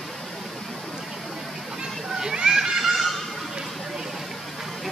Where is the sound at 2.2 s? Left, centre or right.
Centre.